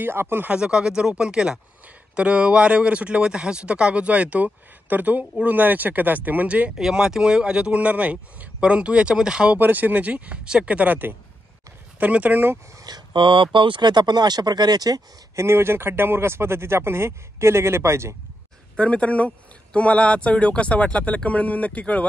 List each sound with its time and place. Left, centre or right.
0.0 s speech: right
0.5 s a man's voice: centre
6.8 s a man's voice: centre
9.6 s speech: right
12.7 s a sound: right
14.5 s speech: right
15.3 s speech: right
18.8 s speech: left